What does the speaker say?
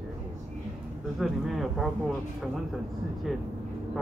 结果。在这里面有包括陈文成事件。